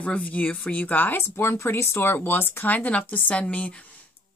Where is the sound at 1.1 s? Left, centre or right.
Left.